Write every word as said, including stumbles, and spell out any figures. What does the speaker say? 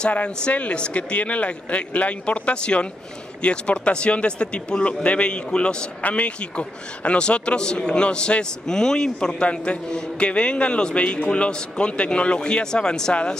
Aranceles que tiene la, la importación y exportación de este tipo de vehículos a México. A nosotros nos es muy importante que vengan los vehículos con tecnologías avanzadas.